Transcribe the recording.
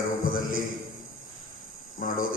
ರೂಪದಲ್ಲಿ ಮಾಡೋದು.